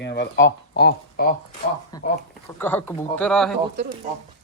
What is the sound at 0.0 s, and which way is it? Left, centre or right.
Speech, left.